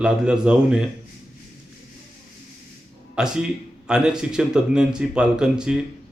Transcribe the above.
लादल्या जाऊ नये, अशी अनेक शिक्षण तज्ज्ञांची, पालकांची.